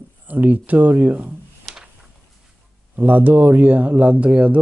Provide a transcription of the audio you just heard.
Littorio, la Doria, l'Andrea.